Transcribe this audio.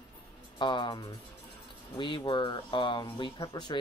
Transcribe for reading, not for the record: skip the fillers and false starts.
We pepper sprayed.